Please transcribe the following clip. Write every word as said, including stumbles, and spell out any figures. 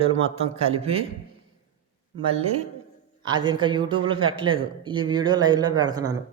మొత్తం కలిపి మళ్ళీ అది ఇంకా యూట్యూబ్లో పెట్టలేదు, ఈ వీడియో లైవ్లో పెడుతున్నాను.